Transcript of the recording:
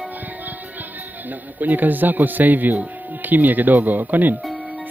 Na kwenye kazi zako sasa hivi kimya kidogo, kwa nini?